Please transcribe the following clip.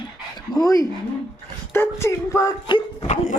Hoy! Tachi, bakit?